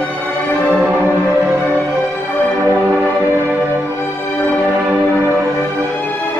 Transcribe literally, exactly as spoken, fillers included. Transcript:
(no speech)